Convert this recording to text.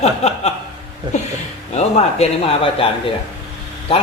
เอามาเตียนมาหาพระอาจารย์จังซี่ล่ะ